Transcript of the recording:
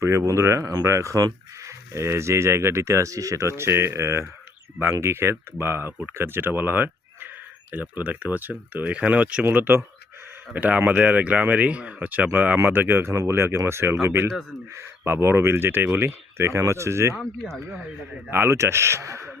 প্রিয় বন্ধুরা, আমরা এখন যে জায়গাটিতে আছি সেটা হচ্ছে বাঙ্গি ক্ষেত বা হুট ক্ষেত যেটা বলা হয়, এই যে আপনারা দেখতে পাচ্ছেন। তো এখানে হচ্ছে মূলত এটা আমাদের গ্রামেরই হচ্ছে, আমরা আমাদেরকে এখানে বলি আর কি, আমরা সেলগো বিল বা বড় বিল যেটাই বলি। তো এখানে হচ্ছে যে আলু চাষ।